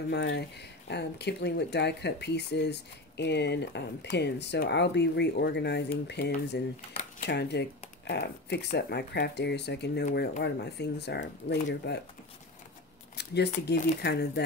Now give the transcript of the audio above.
My Kipling with die cut pieces and pins. So I'll be reorganizing pins and trying to fix up my craft area so I can know where a lot of my things are later. But just to give you kind of